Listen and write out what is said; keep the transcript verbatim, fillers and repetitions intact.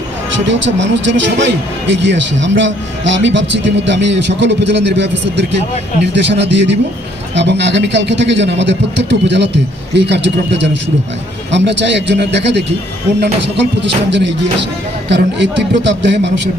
সেটি হচ্ছে মানুষ যেন সবাই এগিয়ে আসে। আমরা আমি ভাবছি ইতিমধ্যে আমি সকল উপজেলা নির্বাহী অফিসারদেরকে নির্দেশনা দিয়ে দিব এবং আগামীকালকে থেকে যেন আমাদের প্রত্যেকটা উপজেলাতে এই কার্যক্রমটা যেন শুরু হয়। আমরা চাই একজনের দেখা দেখি অন্যান্য সকল প্রতিষ্ঠান যেন এগিয়ে আসে, কারণ এই তীব্র তাপদাহে মানুষের।